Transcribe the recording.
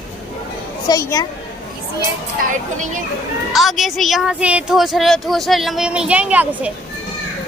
सही है, इजी है, टाइट तो नहीं है। आगे से यहाँ से थोड़ा लंबे मिल जाएंगे आगे से।